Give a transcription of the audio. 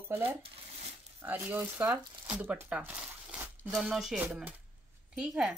Colour और यो इसका दुपट्टा दोनों शेड में, ठीक है।